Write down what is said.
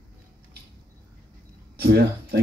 So yeah, thank.